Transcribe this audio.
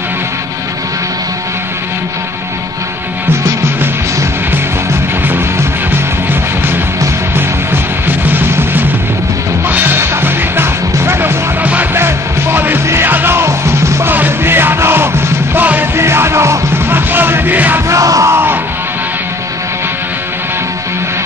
Policía no, policía no, policía no, más policía no.